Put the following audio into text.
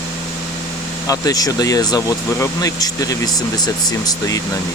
А те, що дає завод-виробник, 4,87 стоїть на місці.